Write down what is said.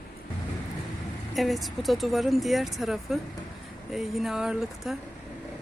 Evet, bu da duvarın diğer tarafı. Yine ağırlıkta.